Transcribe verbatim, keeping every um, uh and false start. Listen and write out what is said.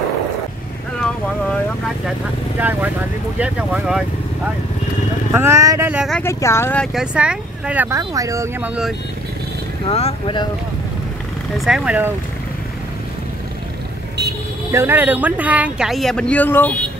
Hello mọi người, hôm nay chạy trai ngoại thành đi mua dép cho mọi người. Đây. Mọi người, đây là cái cái chợ chợ sáng, đây là bán ngoài đường nha mọi người. Đó, ngoài đường. Chợ sáng ngoài đường. Đường đây là đường Bến Thang chạy về Bình Dương luôn.